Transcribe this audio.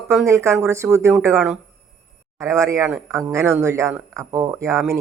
ഒപ്പം നിൽക്കാൻ കുറച്ച് ബുദ്ധിമുട്ട് കാണും. ആര പറയാണ് അങ്ങനൊന്നുമില്ലാന്ന്. അപ്പോൾ യാമിനി.